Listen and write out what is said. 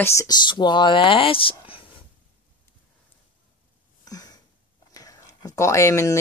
Suarez. I've got him in